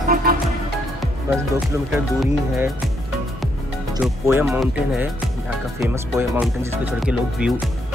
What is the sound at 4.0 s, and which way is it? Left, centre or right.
Speech, centre.